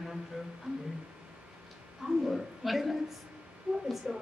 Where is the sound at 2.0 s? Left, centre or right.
Centre.